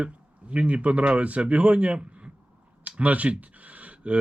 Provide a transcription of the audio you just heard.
Мені понравиться бігонія. Значить,